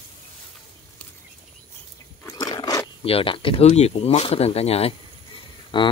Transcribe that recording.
Giờ đặt cái thứ gì cũng mất hết trơn cả nhà ơi.